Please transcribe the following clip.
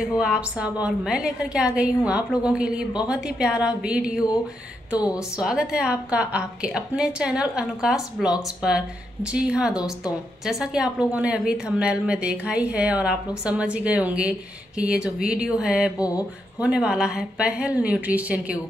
हो आप सब, और मैं लेकर के आ गई हूँ आप लोगों के लिए बहुत ही प्यारा वीडियो। तो स्वागत है आपका आपके अपने चैनल अनुकाश ब्लॉग्स पर। जी हाँ दोस्तों, जैसा कि आप लोगों ने अभी थंबनेल में देखा ही है और आप लोग समझ ही गए होंगे कि ये जो वीडियो है वो होने वाला है पहल न्यूट्रिशन के ऊपर।